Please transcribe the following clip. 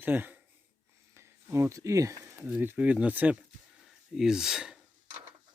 От, і відповідно цеп із.